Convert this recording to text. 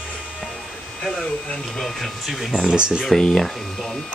Hello and welcome to And this is the